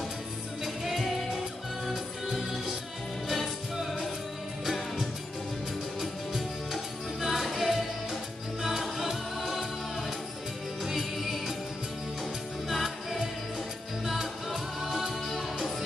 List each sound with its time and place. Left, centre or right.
0.8 s music: centre
3.3 s music: centre
5.9 s music: centre
8.9 s singing: centre
10.8 s music: centre
12.6 s music: centre